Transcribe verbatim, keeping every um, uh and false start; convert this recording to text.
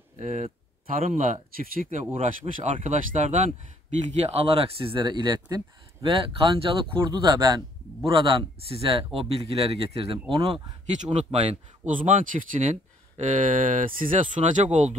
E, tarımla, çiftçilikle uğraşmış arkadaşlardan bilgi alarak sizlere ilettim. Ve kancalı kurdu da ben buradan size o bilgileri getirdim. Onu hiç unutmayın. Uzman çiftçinin e, size sunacak olduğu